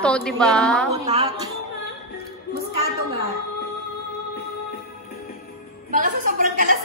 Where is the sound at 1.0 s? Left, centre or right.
Centre.